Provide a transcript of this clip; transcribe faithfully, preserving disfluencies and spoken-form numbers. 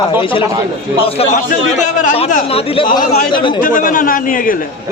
Parcel দিতে হবে রাজুদা, বাবা বাড়িতে ঢুকতে দেবে না, না নিয়ে গেলে।